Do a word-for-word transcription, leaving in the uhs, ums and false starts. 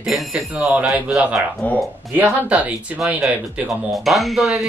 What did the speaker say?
伝説のライブだから。ディアハンターで一番いいライブっていうか、もうバンドで。